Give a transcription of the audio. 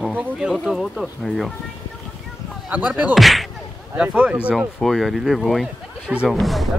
Voltou, voltou. Aí, ó. Agora pegou. Já foi? Xizão foi, ali levou, hein? Xizão.